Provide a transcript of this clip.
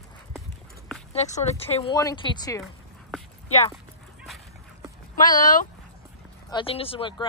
Next door to K1 and K2. Yeah. Milo! I think this is what